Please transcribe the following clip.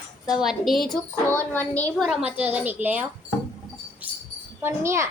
สวัสดีทุกคนวันนี้พวกเรามาเจอกันอีกแล้ว วันเนี้ย